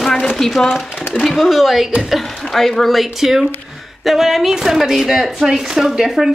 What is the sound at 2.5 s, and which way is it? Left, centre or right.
A woman's voice, centre.